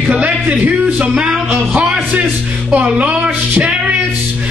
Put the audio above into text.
Collected huge amount of horses or large chariots.